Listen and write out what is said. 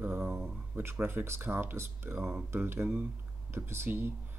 which graphics card is built in the PC.